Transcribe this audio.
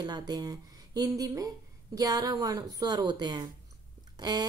कहलाते हैं। हिंदी में 11 वर्ण स्वर होते हैं। ए।